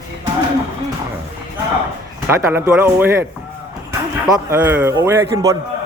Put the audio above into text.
ซ้ายตัดลำตัวแล้ว overhead ปั๊บเออ overhead ขึ้นบน